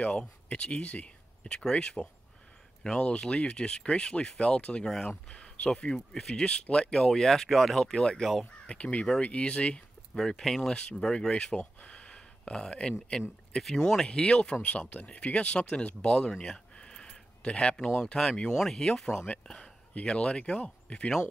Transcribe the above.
Go, it's easy. It's graceful. You know, those leaves just gracefully fell to the ground. So if you just let go, you ask God to help you let go, it can be very easy, very painless, and very graceful. And if you want to heal from something, if you got something that's bothering you that happened a long time, you want to heal from it, you got to let it go. If you don't